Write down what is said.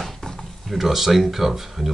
You draw a sine curve and you